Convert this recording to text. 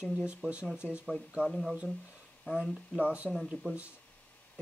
Exchanges, personal sales by Garlinghouse and Larsen and Ripple's.